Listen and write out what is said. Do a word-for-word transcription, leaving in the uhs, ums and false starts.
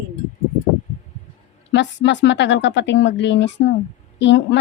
Mas mas matagal ka pating maglinis, no? Ing, mas